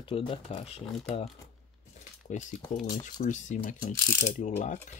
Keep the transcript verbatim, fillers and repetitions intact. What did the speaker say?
Abertura da caixa. Ainda tá com esse colante por cima aqui onde ficaria o lacre.